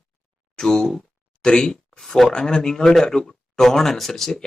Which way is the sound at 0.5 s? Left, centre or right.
Centre.